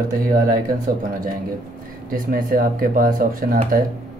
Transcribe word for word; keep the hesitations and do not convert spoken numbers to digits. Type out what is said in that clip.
करते ही all icons open हो जाएंगे, जिसमें से आपके पास ऑप्शन आता है।